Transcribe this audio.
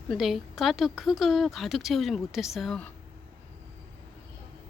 근데 가득 흙을 가득 채우진 못했어요.